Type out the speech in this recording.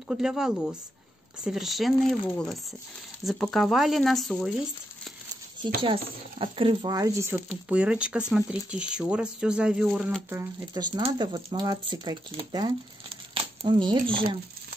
Для волос. Совершенные волосы. Запаковали на совесть. Сейчас открываю. Здесь вот пупырочка. Смотрите, еще раз все завернуто. Это ж надо, вот молодцы какие, да? Умеют же.